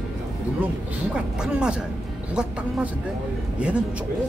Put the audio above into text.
물론 구가 딱 맞아요. 구가 딱 맞은데 얘는 조금.